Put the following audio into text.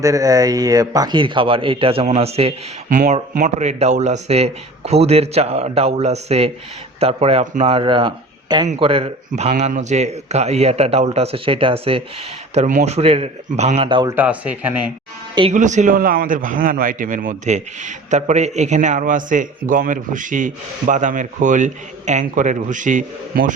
এই পাখির খাবার এইটা যেমন আছে, মটরের ডাউল আছে, খুদের ডাউল আছে, তারপরে আপনার অ্যাঙ্করের ভাঙানো যে ইয়াটা ডাউলটা আছে সেটা আছে, তারপর মসুরের ভাঙা ডাউলটা আছে এখানে। এইগুলো ছিল হলো আমাদের ভাঙানো আইটেমের মধ্যে। তারপরে এখানে আরও আছে গমের ভুসি, বাদামের খোল, অ্যাঙ্করের ভুসি।